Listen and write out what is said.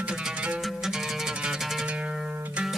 (no speech)